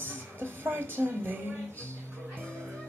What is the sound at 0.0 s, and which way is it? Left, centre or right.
Speech, right.